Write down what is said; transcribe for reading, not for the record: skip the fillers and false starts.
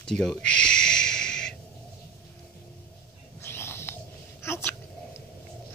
Do you go shh?